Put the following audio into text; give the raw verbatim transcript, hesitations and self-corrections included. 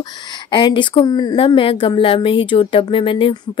And इसको ना मैं गमला में ही, जो टब में मैंने।